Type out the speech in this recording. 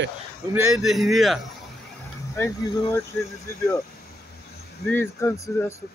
I'm ending here. Thank you for watching this video. Please consider.